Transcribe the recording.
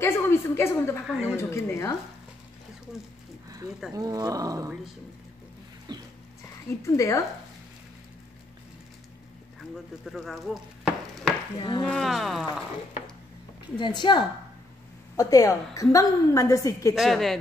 깨소금 있으면 깨소금도 팍팍 넣으면 좋겠네요. 깨소금 위에다 우와. 올리시면 되고. 자, 이쁜데요? 당근도 들어가고. 이야. 괜찮죠? 어때요? 금방 만들 수 있겠죠? 네네.